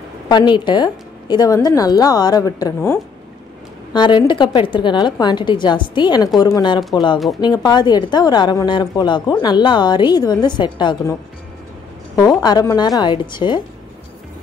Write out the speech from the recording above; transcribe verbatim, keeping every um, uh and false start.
பண்ணிவிட்டு இதை வந்து நல்லா ஆற விட்டுறணும். நான் ரெண்டு கப் எடுத்துருக்கனால குவான்டிட்டி ஜாஸ்தி, எனக்கு ஒரு மணி நேரம் போல் ஆகும். நீங்கள் பாதி எடுத்தால் ஒரு அரை மணி நேரம் போல் ஆகும். நல்லா ஆறி இது வந்து செட் ஆகணும். இப்போது அரை மணி நேரம் ஆயிடுச்சு.